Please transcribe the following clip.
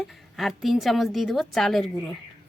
আর 3 চামচ দিয়ে দেবো চালের গুঁড়ো।